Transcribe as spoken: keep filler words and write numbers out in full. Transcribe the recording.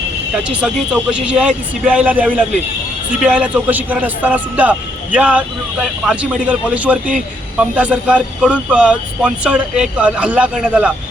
त्याची सगळी चौकशी जी आहे ती सी बी आयला द्यावी लागली. सी बी आयला चौकशी करत असताना सुद्धा या आरजी मेडिकल कॉलेजवरती ममता सरकारकडून स्पॉन्सर्ड एक हल्ला करण्यात आला.